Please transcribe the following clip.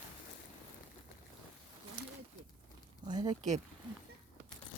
ขอให้ได้เก็บ ขอให้ได้เก็บ